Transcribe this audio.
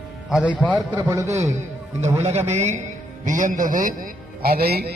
அதை பார்க்கிற பொழுது இந்த உலகமே வியந்தது. அதை.